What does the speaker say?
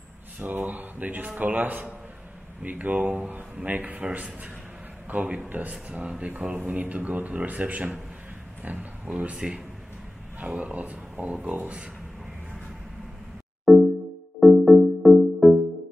So they just call us. We go make first COVID test. They call, we need to go to the reception and we will see how it all goes.